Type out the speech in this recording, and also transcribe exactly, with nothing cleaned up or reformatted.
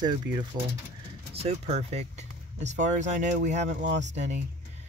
So beautiful, so perfect. As far as I know, we haven't lost any.